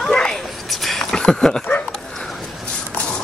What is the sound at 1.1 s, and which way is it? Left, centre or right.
Speech, left.